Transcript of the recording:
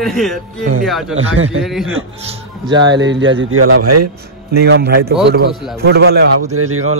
India ଅଛନ୍ ନା କିଏ ନି। ଯାହା ହେଲେ ଇଣ୍ଡିଆ ଜିତିଗଲା ଭାଇ। ନିଗମ ଭାଇ ତ ଫୁଟବଲ ଭାବୁଥିଲେ, ନିଗମ।